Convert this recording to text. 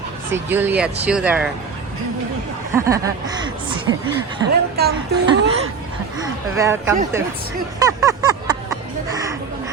Si Juliet Shooter. Welcome to Welcome to.